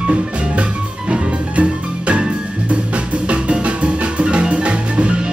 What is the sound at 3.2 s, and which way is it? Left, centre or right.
Music, right.